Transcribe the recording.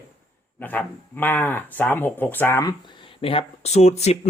นะครับ มา3663นี่ครับสูตร10